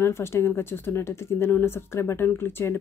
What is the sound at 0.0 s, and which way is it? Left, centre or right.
Speech, left.